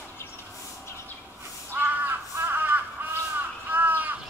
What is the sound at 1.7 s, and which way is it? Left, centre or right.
Crow, right.